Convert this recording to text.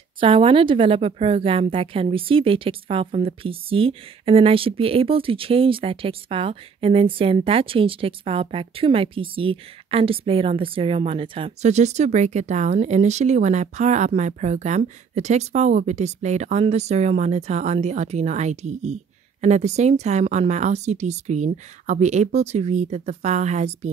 So I want to develop a program that can receive a text file from the PC, and then I should be able to change that text file and then send that changed text file back to my PC and display it on the serial monitor. So just to break it down, initially when I power up my program, the text file will be displayed on the serial monitor on the Arduino IDE. And at the same time on my LCD screen, I'll be able to read that the file has been